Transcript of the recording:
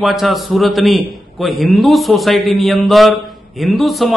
પાછા સુરતની કોઈ હિન્દુ સોસાયટીની અંદર હિન્દુ સમાજ.